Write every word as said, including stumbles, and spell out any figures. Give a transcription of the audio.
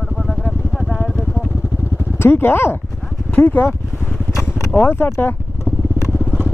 ठीक है ठीक है, ऑल सेट है।